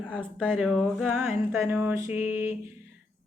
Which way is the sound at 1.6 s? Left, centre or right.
Centre.